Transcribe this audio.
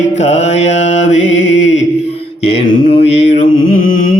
காயாதே என்னுயிரும்.